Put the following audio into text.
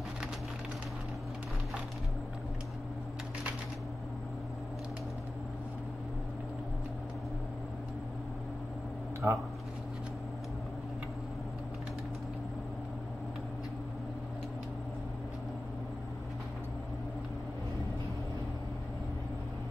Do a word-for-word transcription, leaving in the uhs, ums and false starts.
Đó.